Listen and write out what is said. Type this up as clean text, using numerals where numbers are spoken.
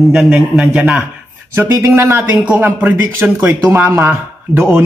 Nandyan na. So titingnan natin kung ang prediction ko ay tumama doon.